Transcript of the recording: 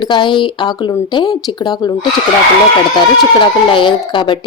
చిక్కుడుకాయ ఆకులు ఉంటే, చిక్కుడాకులు ఉంటే చిక్కుడాకుల్లో పెడతారు. చిక్కుడాకులు లేదు కాబట్టి.